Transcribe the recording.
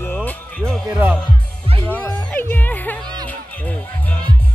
Yo, yo, kira. Ayo, ayo.